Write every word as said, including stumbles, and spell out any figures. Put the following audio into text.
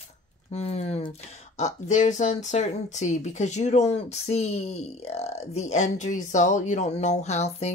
Hmm. Uh, there's uncertainty because you don't see uh, the end result. You don't know how things